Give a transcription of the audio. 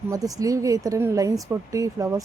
ಮತ್ತು ಸ್ಲೀವ್ಗೆ ಈ ಥರ ಲೈನ್ಸ್ ಕೊಟ್ಟು ಫ್ಲವರ್ಸ್.